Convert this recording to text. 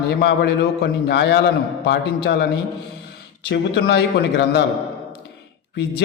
నియమావళిలో కొన్ని న్యాయాలను పాటించాలని చెబుతున్నాయి కొన్ని గ్రంథాలు. విద్య.